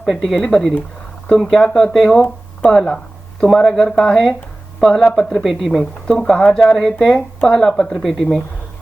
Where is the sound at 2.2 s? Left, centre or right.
Centre.